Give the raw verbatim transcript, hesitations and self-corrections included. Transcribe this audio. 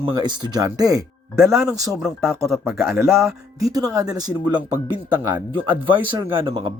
Mga estudyante. Dala ng sobrang takot at pag-aalala, dito na nga nila sinimulang pagbintangan yung advisor nga ng mga.